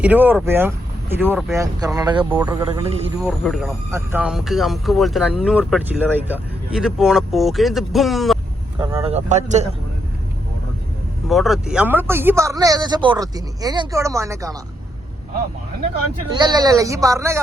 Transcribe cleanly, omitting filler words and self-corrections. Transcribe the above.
20 റുപ്യ, 20 റുപ്യ. കർണാടക ബോർഡർ കിടക്കണമെങ്കിൽ 20 റുപ്യ എടുക്കണം. നമുക്ക് പോലെ തന്നെ 500 റുപ്യ ചില്ലറ. ഇത് പോണ പോക്ക് ഇത് ബും. കർണാടക പച്ച ബോർഡർ എത്തി. നമ്മളിപ്പോ ഈ പറഞ്ഞ ഏകദേശം ബോർഡർ എത്തി. ഇനി ഞങ്ങൾക്ക് അവിടെ മാനെ കാണാം. ഇല്ല, ഈ പറഞ്ഞ.